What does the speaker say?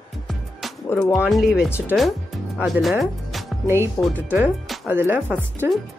ஒரு வான்லி வச்சுட்டு அதில் நெய் போட்டுட்டு அதில் ஃபஸ்ட்டு